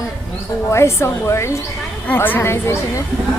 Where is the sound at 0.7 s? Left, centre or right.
Left.